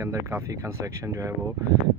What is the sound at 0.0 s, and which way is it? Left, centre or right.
Speech, right.